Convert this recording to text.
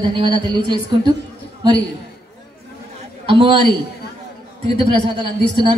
ధన్యవాదాలు తెలియజేసుకుంటూ మరి అమ్మవారి తీర్థ ప్రసాదాలు అందిస్తున్నారు.